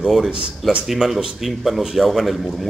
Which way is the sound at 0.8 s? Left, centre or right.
Centre.